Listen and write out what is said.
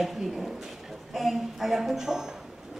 Explique. En Ayacucho.